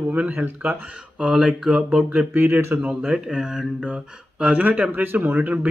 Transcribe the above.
Women health का, like about the periods and all that. And जो है temperature monitor भी।